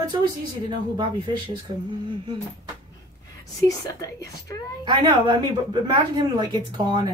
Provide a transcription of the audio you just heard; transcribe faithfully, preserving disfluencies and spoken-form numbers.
It's always easy to know who Bobby Fish is. 'Cause She said that yesterday. I know, but I mean, but, but imagine him like it's gone.